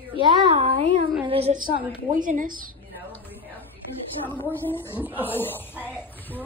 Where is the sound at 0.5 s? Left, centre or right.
Right.